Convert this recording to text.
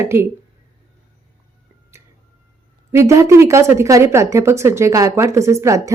विद्यार्थी विकास अधिकारी प्राध्यापक संजय गायकवाड तसेच.